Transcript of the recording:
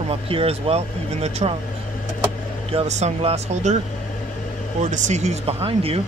From up here as well, even the trunk. You have a sunglass holder, or to see who's behind you.